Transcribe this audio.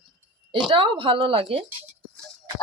এটাও ভালো লাগে।